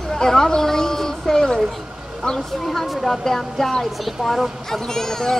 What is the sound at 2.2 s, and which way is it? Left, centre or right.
Speech, left.